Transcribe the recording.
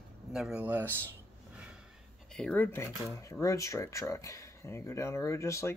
Nevertheless, a road painting, road stripe truck. And you go down the road just like